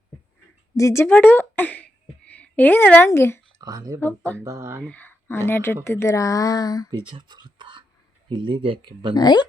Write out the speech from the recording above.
ಜಿಜ್ಜಿ ಪಡು ಏನದ ಹಂಗೆ? ಆನೆ ಬಂತಂದ ಆನೆ. ಆನೆ ಆಟಾಡ್ತಿದ್ದೀರಾ? ಬಿಜಾಪುರದ ಇಲ್ಲಿಗೆ ಯಾಕೆ ಬಂದ? ಐ.